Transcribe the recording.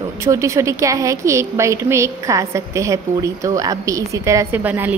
छोटी छोटी क्या है कि एक बाइट में एक खा सकते हैं पूड़ी, तो आप भी इसी तरह से बना लीजिए।